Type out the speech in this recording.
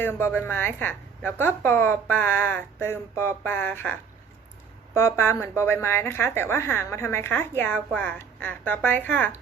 ติมบอใบไม้ค่ะ แล้วก็ปอปลาเติมปอปลาค่ะ ปอปลาเหมือนบอใบไม้นะคะ แต่ว่าหางมันทำไมคะ ยาวกว่า อ่ะ ต่อไปค่ะ